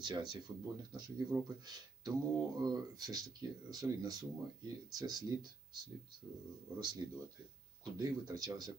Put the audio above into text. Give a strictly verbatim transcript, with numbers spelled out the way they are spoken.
Асоціацій футбольних нашої Європи. Тому е, все ж таки солідна сума, і це слід, слід е, розслідувати, куди витрачалися.